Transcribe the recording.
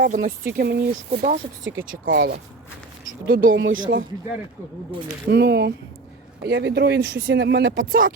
Воно стільки мені шкода, щоб стільки чекала. Щоб додому йшла. Відеречко з водою. Ну, а я відро, він щось і в мене пацак.